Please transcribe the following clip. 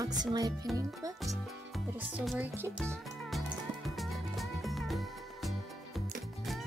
In my opinion, but it is still very cute.